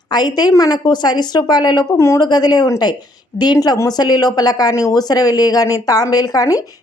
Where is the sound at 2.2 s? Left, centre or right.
Left.